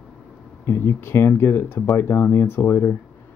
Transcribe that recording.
You can get it to bite down on the insulator.